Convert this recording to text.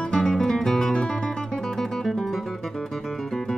(no speech)